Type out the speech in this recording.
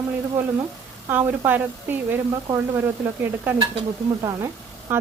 നമ്മൾ ഇതുപോലൊന്നും ആ ഒരു പരത്തി വരുമ്പോൾ കുഴൽ പരുവത്തിലൊക്കെ എടുക്കാൻ ഇച്ചിരി ബുദ്ധിമുട്ടാണ്.